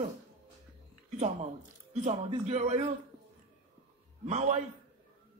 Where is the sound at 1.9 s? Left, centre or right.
Right.